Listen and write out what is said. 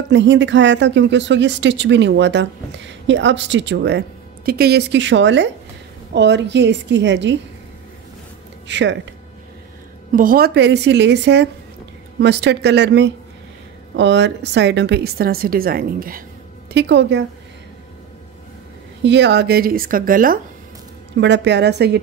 नहीं दिखाया था क्योंकि उस वक्त ये स्टिच भी नहीं हुआ था, ये अब स्टिच हुआ है, ठीक है। ये इसकी शॉल है और ये इसकी है जी शर्ट। बहुत प्यारी सी लेस है मस्टर्ड कलर में और साइडों पे इस तरह से डिज़ाइनिंग है, ठीक हो गया। ये आ गया जी इसका गला, बड़ा प्यारा सा ये।